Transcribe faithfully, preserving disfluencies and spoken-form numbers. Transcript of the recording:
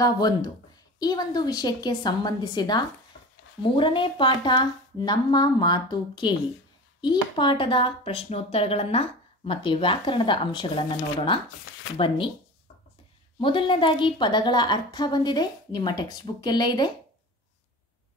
ಒಂದು ಈ ಒಂದು ವಿಷಯಕ್ಕೆ ಸಂಬಂಧಿಸಿದ ಮೂರನೇ ಪಾಠ ನಮ್ಮ ಮಾತು ಕೇಳಿ. ಈ ಪಾಠದ ಪ್ರಶ್ನೋತ್ತರಗಳನ್ನು ಮತ್ತು ವ್ಯಾಕರಣದ ಅಂಶಗಳನ್ನು ನೋಡೋಣ ಬನ್ನಿ. ಮೊದಲನೇದಾಗಿ ಪದಗಳ ಅರ್ಥ ಬಂದಿದೆ, ನಿಮ್ಮ ಟೆಕ್ಸ್ಟ್ ಬುಕ್ಕೆಲ್ಲ ಇದೆ.